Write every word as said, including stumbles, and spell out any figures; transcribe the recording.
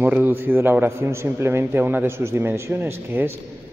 Hemos reducido la oración simplemente a una de sus dimensiones, que es